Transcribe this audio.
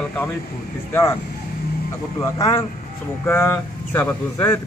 Kami Budi Setiawan. Aku doakan semoga sahabat bonsai.